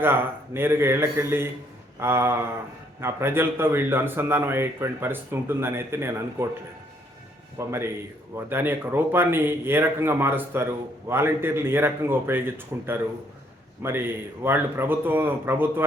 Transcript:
నేరుగా ఇళ్ళకెళ్ళి ఆ ప్రజలతో వీళ్ళు అనుసంధానం అయ్యేటువంటి పరిస్థితి ఉంటుందని అయితే నేను అనుకోవట్లేదు. మరి దాని యొక్క రూపాన్ని ఏ రకంగా మారుస్తారు, వాలంటీర్లు ఏ రకంగా ఉపయోగించుకుంటారు, మరి వాళ్ళు ప్రభుత్వానికి.